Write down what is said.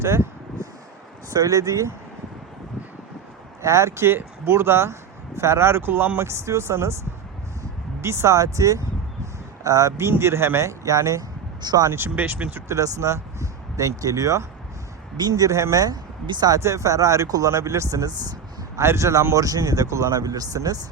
İşte söylediği, eğer ki burada Ferrari kullanmak istiyorsanız bir saati 1000 dirheme, yani şu an için 5000 Türk lirasına denk geliyor. 1000 dirheme bir saate Ferrari kullanabilirsiniz. Ayrıca Lamborghini de kullanabilirsiniz.